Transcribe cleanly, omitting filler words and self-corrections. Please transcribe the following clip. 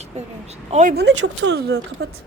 Gitmedi benim için. Ay bu ne çok tozlu. Kapat.